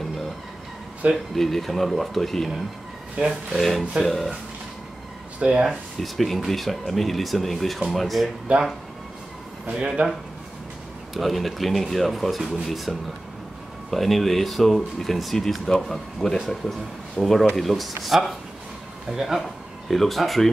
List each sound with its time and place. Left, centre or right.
1.1 s speech: centre
3.3 s speech: centre
4.0 s speech: centre
5.4 s speech: centre
5.9 s speech: centre
8.5 s speech: right
9.7 s speech: centre
11.1 s speech: centre